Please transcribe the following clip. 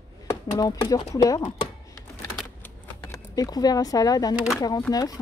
On l'a en plusieurs couleurs. Les couverts à salade, 1,49 €.